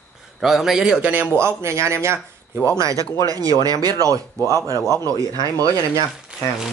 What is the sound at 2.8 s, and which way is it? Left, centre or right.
Speech, right.